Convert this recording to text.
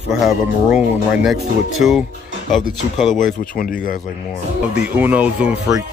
I have a maroon one right next to it too. Of the two colorways, which one do you guys like more? Of the Uno Zoom Freak.